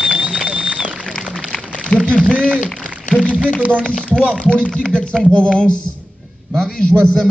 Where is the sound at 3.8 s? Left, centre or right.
Left.